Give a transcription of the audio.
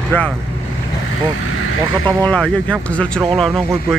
Buyog'ini. Xo'p, orqa tomonlariga ukam qizil chiroqlardan qo'yib qo'ygan.